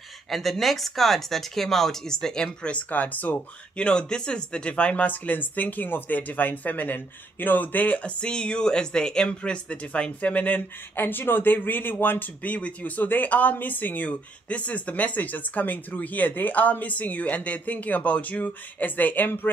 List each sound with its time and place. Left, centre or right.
0.3 s speech: centre; by 19.5 s left